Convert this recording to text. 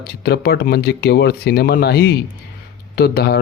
चित्रपट म्हणजे केवळ सिनेमा नाही, तो.